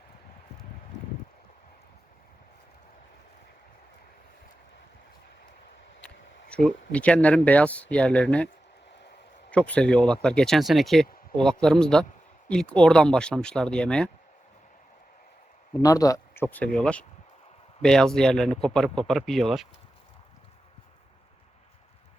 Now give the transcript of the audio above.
Şu dikenlerin beyaz yerlerini çok seviyor oğlaklar. Geçen seneki oğlaklarımız da ilk oradan başlamışlardı yemeye. Bunlar da çok seviyorlar. Beyaz yerlerini koparıp koparıp yiyorlar.